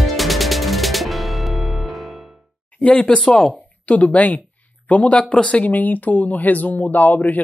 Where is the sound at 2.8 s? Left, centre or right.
Left.